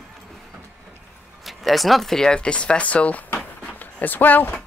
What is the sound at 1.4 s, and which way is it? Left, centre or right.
Speech, centre.